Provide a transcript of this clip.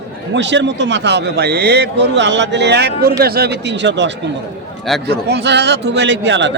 মহিষের মতো মাথা হবে ভাই। এক গরু আল্লাহ দিলে এক গরু বেচা হবে 310-15। এক গরু। 50,000 থুবে লিখবি আলাদা।